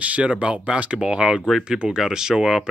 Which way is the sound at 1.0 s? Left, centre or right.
Centre.